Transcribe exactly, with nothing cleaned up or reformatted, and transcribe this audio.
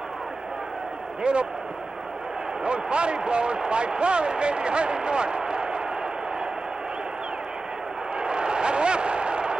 Needle. Those body blows by Quarry may be hurting Norton. And left.